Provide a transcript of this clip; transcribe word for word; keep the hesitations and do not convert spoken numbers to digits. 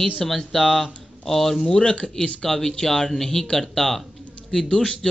समझता और मूर्ख इसका विचार नहीं करता कि दुष्ट।